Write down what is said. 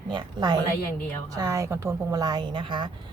เนี่ยไหล อะไรอย่างเดียวค่ะ ใช่ control พวงมาลัยนะคะ